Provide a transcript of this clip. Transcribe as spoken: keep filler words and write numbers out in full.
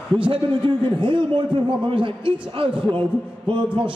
We hebben natuurlijk een heel mooi programma. We zijn iets uitgelopen, want het was.